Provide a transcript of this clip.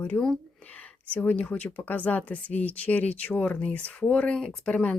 Сьогодні хочу показати свій чері чорний з фори. Експеримент.